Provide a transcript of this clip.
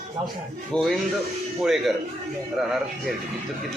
गोविंद कोळेकर, राहणार खेरडी. तिथले.